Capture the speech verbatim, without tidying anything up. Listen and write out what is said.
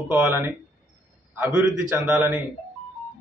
కోవాలని, అభివృద్ధి చెందాలని.